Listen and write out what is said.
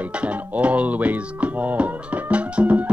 Can always call.